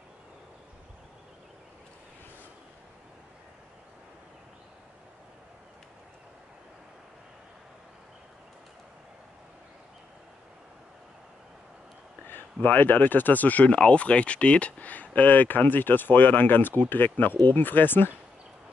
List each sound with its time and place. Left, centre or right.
12.6 s speech: left
13.7 s speech: left